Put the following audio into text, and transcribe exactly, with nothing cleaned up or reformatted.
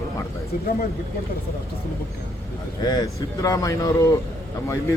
ಮಾಡ್ತಾ ಇದ್ದಾರೆ. ಸಿದ್ದರಾಮಯ್ಯ ಬಿಟ್ಕೊಡ್ತಾರೆ ಸರ್ ಅಷ್ಟು ಸುಲಭಕ್ಕೆ? ಏ, ಸಿದ್ದರಾಮಯ್ಯನವರು ನಮ್ಮ ಇಲ್ಲಿ.